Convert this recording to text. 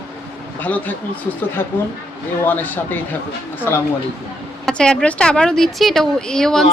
ভালো থাকুন, সুস্থ থাকুন, A1-এর সাথেই থাকুন। আসসালামু আলাইকুম। আচ্ছা, অ্যাড্রেসটা আবারও দিচ্ছি, এটা A1।